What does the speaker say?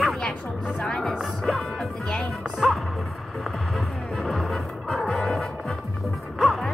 The actual designers of the games.